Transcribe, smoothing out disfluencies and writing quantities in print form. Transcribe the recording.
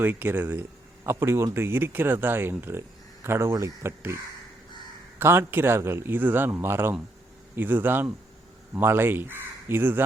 வைக்கிறது. அப்படி ஒன்று இருக்கிறதா என்று கடவுளை பற்றி காண்கிறார்கள். இதுதான் மரம், இதுதான் மலை, இதுதான்.